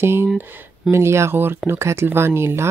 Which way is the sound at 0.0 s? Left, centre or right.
Right.